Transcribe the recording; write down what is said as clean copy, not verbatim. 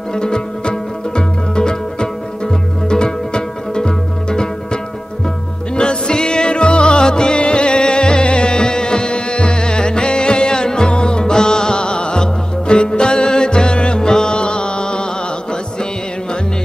Nasiruddin.